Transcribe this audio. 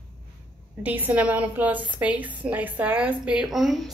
Decent amount of closet space, nice size bedroom.